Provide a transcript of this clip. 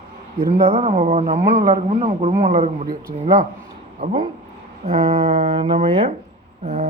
இருந்தால் தான் நம்மளும் நல்லா இருக்க முடியும், நம்ம குடும்பமும் நல்லா இருக்க முடியும். சரிங்களா? அப்போ நம்ம ஏன்?